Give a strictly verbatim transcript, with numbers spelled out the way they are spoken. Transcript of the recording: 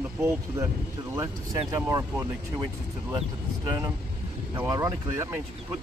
The ball to the to the left of centre, more importantly, two inches to the left of the sternum. Now, ironically, that means you can put